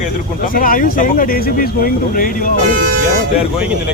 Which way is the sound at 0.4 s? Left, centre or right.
Left.